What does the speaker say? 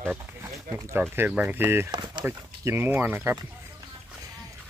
ครับนกกระจอกเทศบางทีก็กินมั่วนะครับ